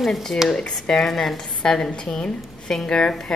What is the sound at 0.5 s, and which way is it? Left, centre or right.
Speech, left.